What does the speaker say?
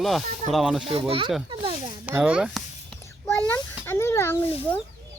বলো, খোড়া মানুষটাকে বলছো। বাবা। হ্যাঁ বাবা। বললাম আমি রং নেবো।